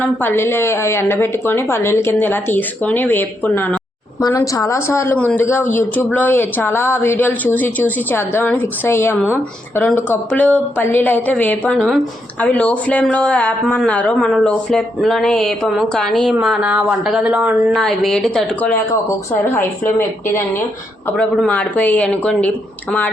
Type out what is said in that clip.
పల్లీలు ఎండబెట్టుకొని పల్లీల కింద ఇలా తీసుకొని వేపుకున్నాను. మనం చాలాసార్లు ముందుగా యూట్యూబ్లో చాలా వీడియోలు చూసి చూసి చేద్దామని ఫిక్స్ అయ్యాము. 2 కప్పులు పల్లీలు అయితే వేపాను. అవి లో ఫ్లేమ్లో వేపమన్నారు. మనం లో ఫ్లేమ్లోనే వేపాము. కానీ మన వంటగదిలో ఉన్న వేడి తట్టుకోలేక ఒక్కొక్కసారి హై ఫ్లేమ్ పెట్టేదాన్ని. అప్పుడప్పుడు మాడిపోయాయి అనుకోండి.